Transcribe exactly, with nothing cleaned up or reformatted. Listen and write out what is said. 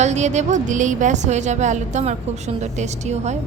জল দিয়ে দেবো, দিলেই ব্যাস হয়ে যাবে আলুর দম, আর খুব সুন্দর টেস্টিও হয়।